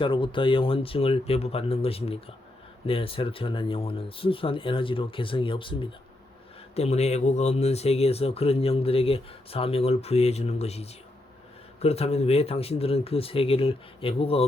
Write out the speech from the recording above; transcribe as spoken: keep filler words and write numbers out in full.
자로부터 영혼증을 배부받는 것입니까? 네, 새로 태어난 영혼은 순수한 에너지로 개성이 없습니다. 때문에 에고가 없는 세계에서 그런 영들에게 사명을 부여해 주는 것이지요. 그렇다면 왜 당신들은 그 세계를 에고가